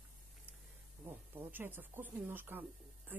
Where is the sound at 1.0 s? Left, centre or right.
Right.